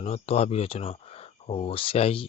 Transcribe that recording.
နော်သွားပြီးတော့ကျွန်တော်ဟိုဆရာကြီး။